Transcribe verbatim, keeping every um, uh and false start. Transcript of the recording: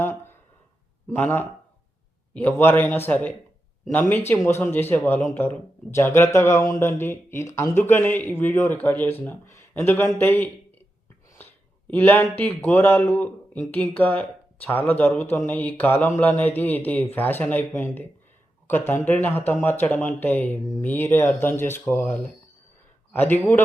మన ఎవరైనా సరే నమ్మించి మోసం చేసే వాళ్ళు ఉంటారు. జాగ్రత్తగా ఉండండి. అందుకనే ఈ వీడియో రికార్డ్ చేసిన. ఎందుకంటే ఇలాంటి ఘోరాలు ఇంకింకా చాలా జరుగుతున్నాయి. ఈ కాలంలో అనేది ఇది ఫ్యాషన్ అయిపోయింది. ఒక తండ్రిని హతమార్చడం అంటే మీరే అర్థం చేసుకోవాలి. అది కూడా.